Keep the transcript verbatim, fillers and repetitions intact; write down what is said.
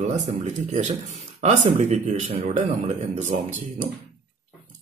Simplification. ആ സിംപ്ലിഫിക്കേഷനിലൂടെ നമ്മൾ എന്ത് ഫോം ചെയ്യുന്നു?